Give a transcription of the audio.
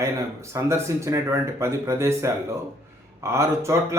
ఆయన సందర్శించినటువంటి 10 ప్రదేశాల్లో 6 చోట్ల.